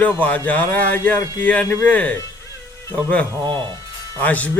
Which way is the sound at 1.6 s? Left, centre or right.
Left.